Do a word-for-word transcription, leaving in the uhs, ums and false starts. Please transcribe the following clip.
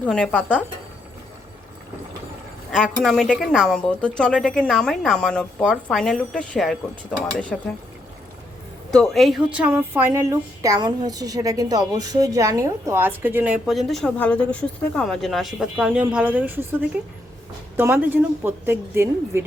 ধনে পাতা। এখন আমি এটাকে নামাবো। তো চলো এটাকে নামাই, নামানোর পর ফাইনাল লুকটা শেয়ার করছি তোমাদের সাথে। তো এই হচ্ছে আমার ফাইনাল লুক, কেমন হয়েছে সেটা কিন্তু অবশ্যই জানিও। তো আজকের জন্য এ পর্যন্ত, সব ভালো থেকো, সুস্থ থেকো, আমার জন্য আশীর্বাদ করো, আমি যেন ভালো থেকে সুস্থ থেকে তোমাদের জন্য প্রত্যেক দিন ভিডিও।